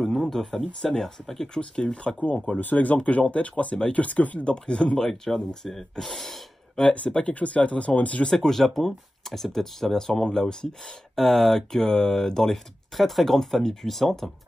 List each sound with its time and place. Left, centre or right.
0.0 s speech: centre; by 1.1 s left
1.2 s speech: centre
2.1 s speech: left
2.6 s speech: left
2.9 s speech: left
4.5 s speech: left
4.9 s speech: centre
5.7 s speech: centre
6.8 s speech: left
7.2 s speech: left
8.3 s speech: centre
11.1 s speech: centre
12.9 s speech: centre